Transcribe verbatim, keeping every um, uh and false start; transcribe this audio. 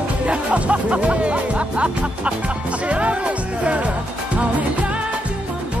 Ao lembrar de um amor.